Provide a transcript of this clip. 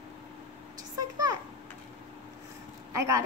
Just like that. I got